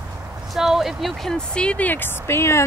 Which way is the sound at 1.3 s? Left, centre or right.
Centre.